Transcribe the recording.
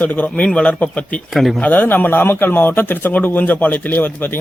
எடுக்கிறோம் மீன் வளர்ப்பை பத்தி. அதாவது நம்ம நாமக்கல் மாவட்டம் திருச்செங்கோடு ஊஞ்சப்பாளையத்திலேயே வந்து பாத்தீங்கன்னா.